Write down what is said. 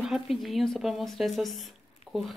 Rapidinho, só pra mostrar essas cor.